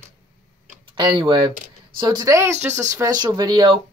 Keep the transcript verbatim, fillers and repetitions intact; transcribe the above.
Anyway, so today is just a special video.